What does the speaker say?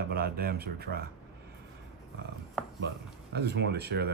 But I damn sure try. But I just wanted to share that.